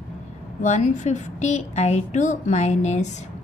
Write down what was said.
150 I2 minus.